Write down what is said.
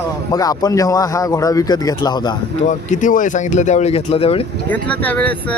मग आपण जेव्हा हा घोडा विकत घेतला होता, तो किती वय सांगितलं त्यावेळी घेतला त्यावेळी? घेतलं त्यावेळेस.